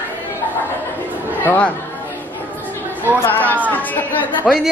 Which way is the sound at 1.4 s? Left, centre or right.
Centre.